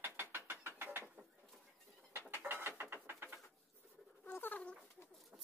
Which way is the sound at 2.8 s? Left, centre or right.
Right.